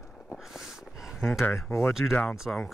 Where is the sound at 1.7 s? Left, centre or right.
Left.